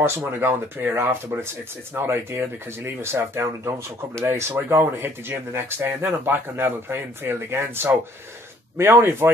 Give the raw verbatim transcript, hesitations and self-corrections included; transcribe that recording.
I want to go on the pier after, but it's it's it's not ideal because you leave yourself down in dumps for a couple of days. So I go and I hit the gym the next day, and then I'm back on level playing field again. So my only advice.